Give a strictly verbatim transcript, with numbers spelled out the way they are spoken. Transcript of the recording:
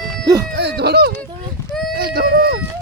એ ધોડો, એ ધોડો.